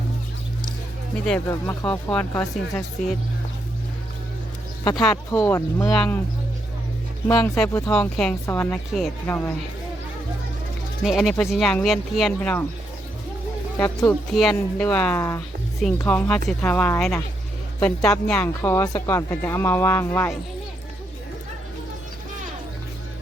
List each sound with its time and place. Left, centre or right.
1.2 s speech: centre
1.6 s speech: centre
4.8 s speech: centre
7.3 s speech: centre
11.0 s speech: centre
14.0 s speech: centre